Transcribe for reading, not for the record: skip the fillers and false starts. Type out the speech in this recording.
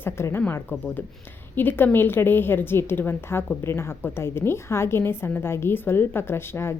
ಸಕ್ಕರೆನ ಮಾಡ್ಕೋಬೋದು. ಇದಕ್ಕೆ ಮೇಲ್ಗಡೆ ಹೆರ್ಜಿ ಇಟ್ಟಿರುವಂತಹ ಕೊಬ್ಬರಿನ ಹಾಕ್ಕೋತಾ ಇದ್ದೀನಿ. ಹಾಗೆಯೇ ಸಣ್ಣದಾಗಿ ಸ್ವಲ್ಪ ಕ್ರಷ್.